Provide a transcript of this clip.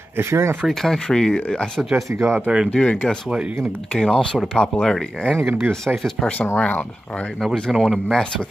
If you're in a free country, I suggest you go out there and do it. And guess what? You're going to gain all sort of popularity, and you're going to be the safest person around. All right? Nobody's going to want to mess with